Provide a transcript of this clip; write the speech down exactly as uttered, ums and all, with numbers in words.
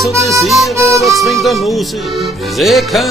So das ihre, aber zwingt der Musik, ist eh kein.